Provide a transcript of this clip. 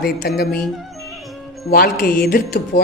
தங்கமே, வாழ்க்கையை எதிர்த்து.